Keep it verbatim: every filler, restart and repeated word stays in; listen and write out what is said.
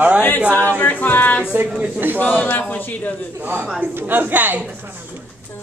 All right, guys. It's over, class. You're taking it too far. Only left when she does it. Okay.